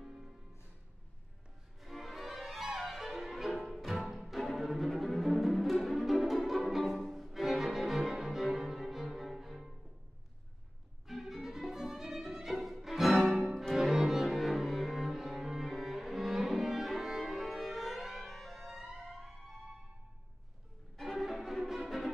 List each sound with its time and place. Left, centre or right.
0.0 s music: centre
1.8 s music: centre
7.1 s cello: centre
11.1 s violin: centre
13.3 s music: centre
13.7 s cello: centre
18.3 s music: centre
20.9 s music: centre